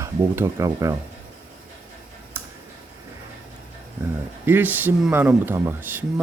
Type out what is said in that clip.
뭐부터 까볼까요? 10만원부터 한번. 10만.